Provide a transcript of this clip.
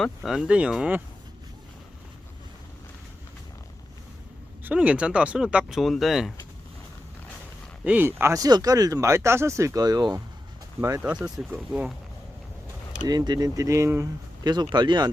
안 돼요. 수는 괜찮다. 수는 딱 좋은데 이 아시 역할을 좀 많이 따셨을 거예요. 많이 따셨을 거고. 띠린 띠린 띠린 계속 달리는 안.